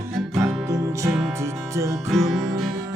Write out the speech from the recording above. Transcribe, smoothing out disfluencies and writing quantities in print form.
ปากเป็นฉันที่เธอคุ้น